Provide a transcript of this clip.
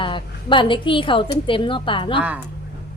บ้านเลขที่เขาเต็มๆเนาะป่าเนาะ ค่ะ